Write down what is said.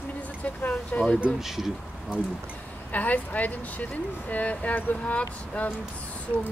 İsminizi tekrar rica edebilir Aydın Şirin. Aydın. Er heißt Aydın Şirin. Er gehört zum